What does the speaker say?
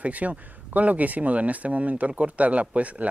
Perfección. Con lo que hicimos en este momento al cortarla, pues la